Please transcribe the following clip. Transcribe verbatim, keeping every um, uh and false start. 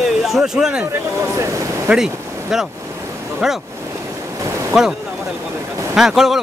শুনে শুনে নে, রেডি, দাঁড়াও দাঁড়াও, করো, হ্যাঁ করো করো।